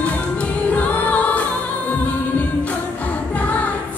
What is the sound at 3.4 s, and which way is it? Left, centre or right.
Music, centre.